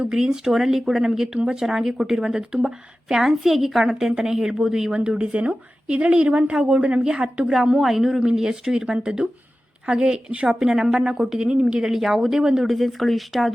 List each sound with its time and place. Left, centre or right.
0.1 s a woman's voice: centre
7.5 s a woman's voice: centre
10.5 s speech: centre
12.6 s a woman's voice: centre